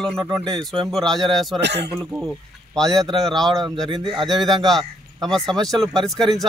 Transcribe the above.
ఉన్నటువంటి స్వయంభూ రాజరాజేశ్వర టెంపుల్కు పాదయాత్ర రావడం జరిగింది. అదేవిధంగా తమ సమస్యలు పరిష్కరించాలి.